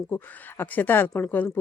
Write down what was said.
अक्षता अर्पण करून.